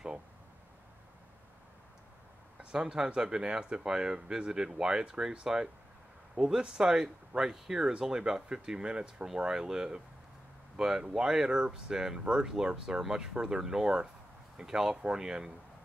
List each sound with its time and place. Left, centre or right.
2.6 s speech: centre